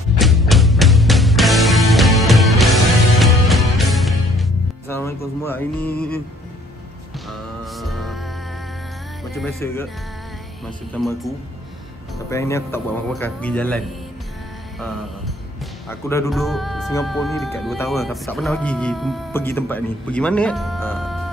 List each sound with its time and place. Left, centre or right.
0.2 s music: centre
7.2 s music: centre
9.3 s speech: centre
10.9 s speech: centre
14.8 s mantra: centre
16.1 s speech: centre